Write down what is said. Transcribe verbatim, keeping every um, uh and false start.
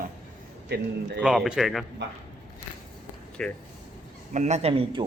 เป็น กรอบไปเฉยนะ บัก โอเค มันน่าจะมีจุก